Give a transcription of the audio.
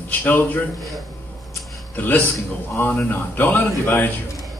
Children. The list can go on and on. Don't let them divide you.